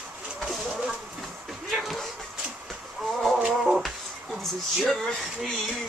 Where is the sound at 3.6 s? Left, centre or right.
Centre.